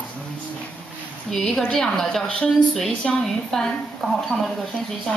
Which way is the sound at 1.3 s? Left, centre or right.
Centre.